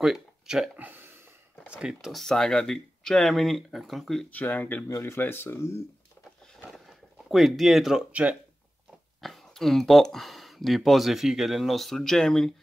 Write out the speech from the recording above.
Qui c'è scritto Saga di Gemini, eccolo qui, c'è anche il mio riflesso. Qui dietro c'è un po' di pose fighe del nostro Gemini.